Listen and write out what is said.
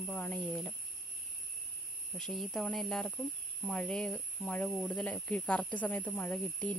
സംഭവമാണ് ഏലം. പക്ഷേ ഈ തവണ എല്ലാവർക്കും മഴ കൂടുതൽ, കറക്റ്റ് സമയത്ത് മഴ കിട്ടിയില്ല.